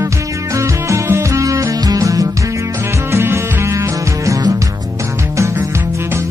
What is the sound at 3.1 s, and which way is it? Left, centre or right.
Music, right.